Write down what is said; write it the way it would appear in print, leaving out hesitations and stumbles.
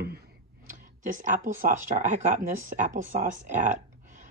This applesauce jar. I had gotten this applesauce at